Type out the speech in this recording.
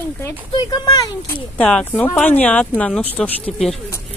Это только маленькие. Так, ну понятно. Ну что ж теперь.